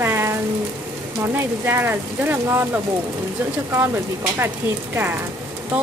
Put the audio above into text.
Và món này thực ra là rất là ngon và bổ dưỡng cho con bởi vì có cả thịt, cả tôm.